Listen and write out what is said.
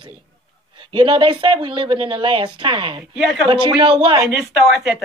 You know, they say we living in the last time. Yeah, but you know what? And it starts at the